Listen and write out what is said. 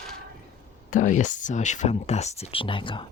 To jest coś fantastycznego.